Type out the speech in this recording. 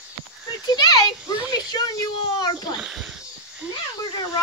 So today, we're going to be showing you all our bike. And then we're going to ride.